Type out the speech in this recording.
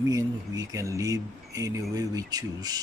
Mean we can live any way we choose.